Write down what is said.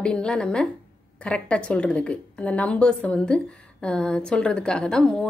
அப்படின்லாம் நம்ம கரெக்டாக சொல்கிறதுக்கு, அந்த நம்பர்ஸை வந்து சொல்கிறதுக்காக தான்.